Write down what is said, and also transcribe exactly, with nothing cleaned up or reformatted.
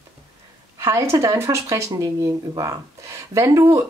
Halte dein Versprechen dir gegenüber. Wenn du